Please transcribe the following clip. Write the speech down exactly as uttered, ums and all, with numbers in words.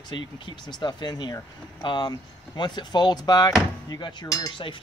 So you can keep some stuff in here. Um, once it folds back, you got your rear safety.